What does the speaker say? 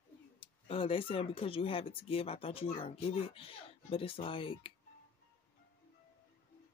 They saying because you have it to give, I thought you were going to give it. But it's like,